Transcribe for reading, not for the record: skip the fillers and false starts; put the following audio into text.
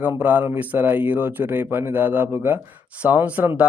ప్రారంభిస్తారా ఈ రోజు రేపు అని దాదాపుగా సంవత్సరం.